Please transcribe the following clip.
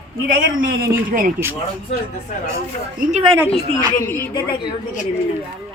మీ దగ్గర నేను ఇంటికి పోయినాక ఇస్తాను. ఇంటికి పోయినాక ఇస్తే మీరు ఇద్దరి దగ్గర రెండు దగ్గర.